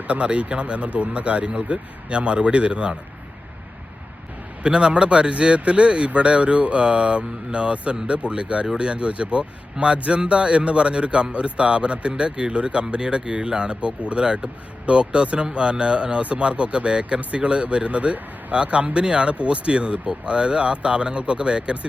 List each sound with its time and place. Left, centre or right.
0.1 s speech: right
4.6 s speech: right
8.9 s speech: right